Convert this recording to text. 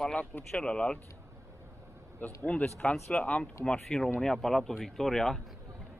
Palatul celălalt, das Bundeskanzleramt, cum ar fi în România Palatul Victoria.